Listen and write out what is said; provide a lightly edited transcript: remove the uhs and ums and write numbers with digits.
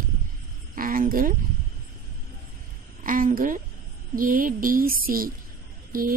Angle ADC.